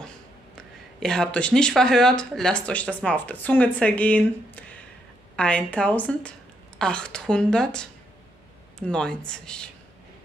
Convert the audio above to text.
Ihr habt euch nicht verhört, lasst euch das mal auf der Zunge zergehen. 1890.